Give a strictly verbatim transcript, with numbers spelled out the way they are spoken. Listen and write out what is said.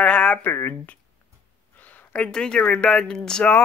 Happened? I think I went back inside.